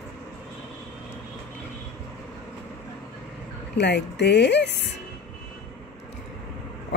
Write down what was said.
Like this.